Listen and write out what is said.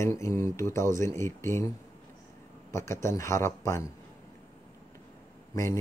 In 2018, Pakatan Harapan.